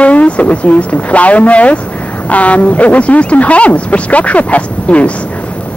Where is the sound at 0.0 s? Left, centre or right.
Left.